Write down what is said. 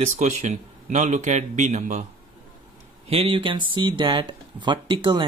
This question. Now look at B number. Here you can see that vertical.